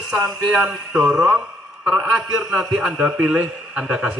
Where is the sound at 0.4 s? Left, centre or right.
Centre.